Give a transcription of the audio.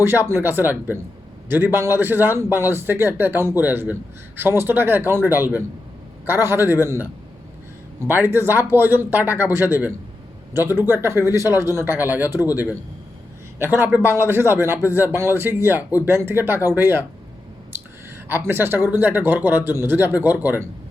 পয়সা আপনার কাছে রাখবেন। যদি বাংলাদেশে যান, বাংলাদেশ থেকে একটা অ্যাকাউন্ট করে আসবেন, সমস্ত টাকা অ্যাকাউন্টে ডালবেন, কারো হাতে দেবেন না। বাড়িতে যা প্রয়োজন তা টাকা পয়সা দেবেন, যতটুকু একটা ফ্যামিলি চলার জন্য টাকা লাগে এতটুকু দেবেন। এখন আপনি বাংলাদেশে যাবেন, আপনি বাংলাদেশে গিয়া ওই ব্যাংক থেকে টাকা উঠাইয়া আপনি চেষ্টা করবেন যে একটা ঘর করার জন্য, যদি আপনি ঘর করেন।